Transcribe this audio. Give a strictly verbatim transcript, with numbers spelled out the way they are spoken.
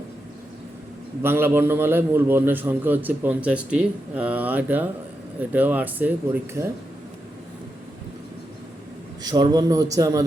বাংলা বর্ণমালায় মূল বর্ণের সংখ্যা হচ্ছে পঞ্চাশটি। এটা এটাও আসছে পরীক্ষায়। স্বরবর্ণ হচ্ছে আমাদের।